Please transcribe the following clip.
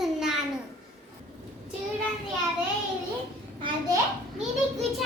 ఉన్నాను. చూడండి, అదే ఇది, అదే మినీ.